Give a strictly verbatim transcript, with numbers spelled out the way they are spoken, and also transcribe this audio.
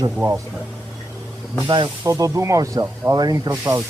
Класно. Не знаю, хто додумався, але він красавчик.